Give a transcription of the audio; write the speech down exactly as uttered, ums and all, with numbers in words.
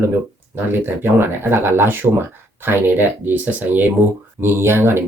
လိုမျိုးနော်လေသံပြောင်းလာတယ်အဲ့ဒါကလာရှိုးမှာထိုင်နေတဲ့ဒီဆက်ဆံရေးမှူးညီယန်းကနေ။